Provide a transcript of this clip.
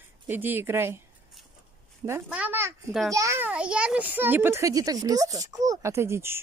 Иди играй. Да? Мама, да. Я нашла. Не подходи так близко. Отойди чуть-чуть.